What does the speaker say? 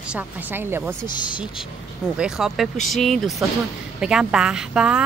شب قشنگ لباس شیک موقع خواب بپوشین، دوستاتون بگن به به.